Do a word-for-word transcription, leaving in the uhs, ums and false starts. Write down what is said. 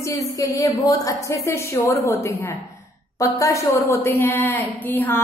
चीज के लिए बहुत अच्छे से श्योर होते हैं, पक्का श्योर होते हैं कि हाँ।